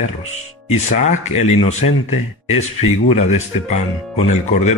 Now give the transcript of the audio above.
Perros. Isaac el inocente es figura de este pan, con el cordero.